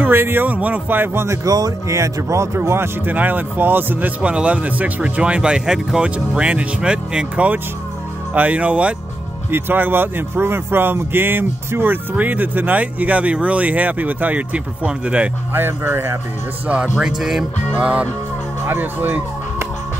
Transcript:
Radio and 105.1 The Goat and Gibraltar, Washington Island Falls. In this one, 11-6, we're joined by head coach Brandon Schmidt. And coach, you know what? You talk about improvement from game 2 or 3 to tonight. You got to be really happy with how your team performed today. I am very happy. This is a great team. Obviously,